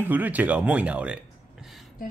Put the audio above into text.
フルーチェが重いな、俺。